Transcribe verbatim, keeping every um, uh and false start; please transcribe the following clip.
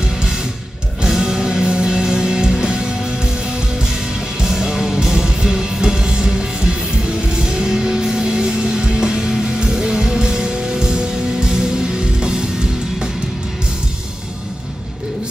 I, I want the pressure to fade away. If